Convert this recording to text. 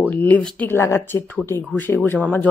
Lipstick লাগাচ্ছে ঠোঁটে ঘষে ঘষে। মামা।